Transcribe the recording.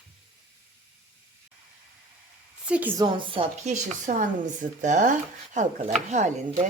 8-10 sap yeşil soğanımızı da halkalar halinde.